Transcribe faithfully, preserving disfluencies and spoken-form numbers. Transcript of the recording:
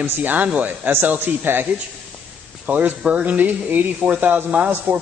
M C Envoy S L T package. Color is burgundy, eighty-four thousand miles, four.